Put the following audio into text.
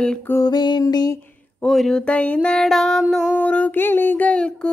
വേണ്ടി ഒരു തൈ നടാം 100 കിളികൾക്കു.